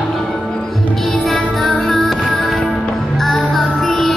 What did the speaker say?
Is at the heart of all creation.